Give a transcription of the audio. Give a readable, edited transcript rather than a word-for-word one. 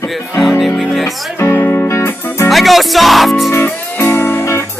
We have found it, we just... I go soft!